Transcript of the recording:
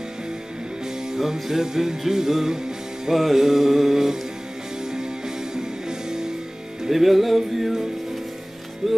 Come step into the fire. Baby, I love you.